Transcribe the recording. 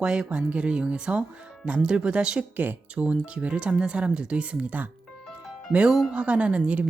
과의 관계를 이용해서 남들보다 쉽게 좋은 기회를 잡는 사람들도 있습니다. 매우 화가 나는 일입니다.